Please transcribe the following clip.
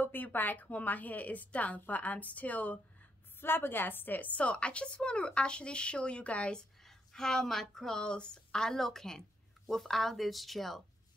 I'll be back when my hair is done, but I'm still flabbergasted. So I just want to actually show you guys how my curls are looking without this gel.